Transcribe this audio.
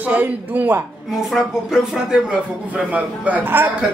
Sɛ in dun wa? Mon frère, preuve fana t'e bolo k'a fɔ ko vraiment.